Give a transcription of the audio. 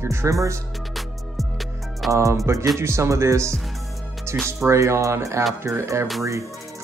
Your trimmers. But get you some of this to spray on after every